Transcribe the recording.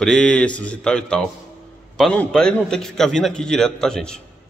Preços e tal e tal. Para ele não ter que ficar vindo aqui direto, tá, gente?